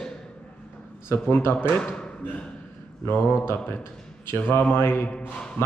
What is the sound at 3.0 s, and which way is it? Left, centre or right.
Speech, left.